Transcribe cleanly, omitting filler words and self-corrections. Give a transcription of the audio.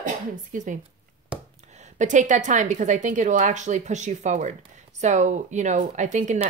Excuse me. But take that time, because I think it will actually push you forward. So, you know, I think